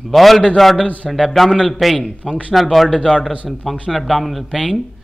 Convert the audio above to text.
Bowel disorders and abdominal pain, functional bowel disorders and functional abdominal pain.